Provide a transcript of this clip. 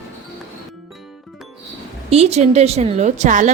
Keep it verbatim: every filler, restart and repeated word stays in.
ఈ జనరేషన్లో చాలా.